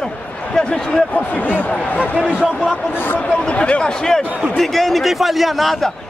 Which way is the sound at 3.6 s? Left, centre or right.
Centre.